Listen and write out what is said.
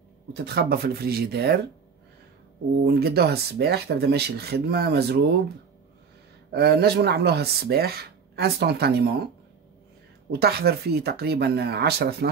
وتتخبى في الفريجيدير ونقدوها الصباح، تبدا ماشي الخدمة مزروب. نجمو نعملوها الصباح instantanément وتحضر في تقريبا 10 12.